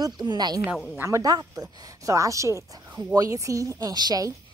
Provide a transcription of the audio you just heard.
No, I'm a doctor. So I checked Royalty and Shay.